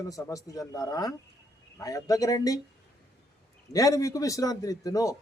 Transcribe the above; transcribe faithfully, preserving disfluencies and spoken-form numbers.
సమస్త జనులారా, నా యొద్దకు రండి, నేను మీకు విశ్రాంతినిత్తును.